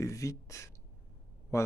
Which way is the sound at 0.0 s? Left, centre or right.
Left.